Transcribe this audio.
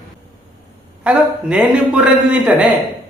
అగో నేను నీ బుర్ర ఎందుకు తింటానే?